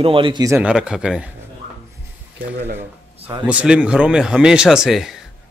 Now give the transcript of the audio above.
वाली चीज़ें ना रखा करें। कैमरा लगाओ। मुस्लिम घरों में हमेशा से।